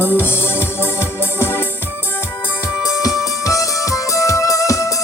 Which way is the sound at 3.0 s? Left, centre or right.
Left.